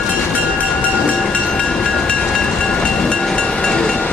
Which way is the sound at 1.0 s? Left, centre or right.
Left.